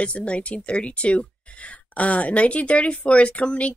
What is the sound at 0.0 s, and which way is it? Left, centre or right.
A woman's voice, left.